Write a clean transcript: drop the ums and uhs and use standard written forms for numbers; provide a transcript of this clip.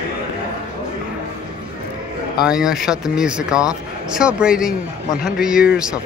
I'm going to shut the music off. Celebrating 100 years of